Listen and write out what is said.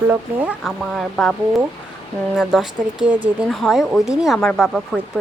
Blog নিয়ে। আমার বাবু 10 তারিখে যেদিন হয় ওই দিনই আমার বাবা ফরিদপুর।